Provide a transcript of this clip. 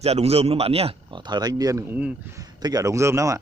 Ra đống rơm nữa bạn nhé. Thời thanh niên cũng thích ở đống rơm lắm ạ.